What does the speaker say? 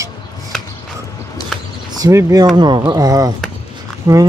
Svi bi ono,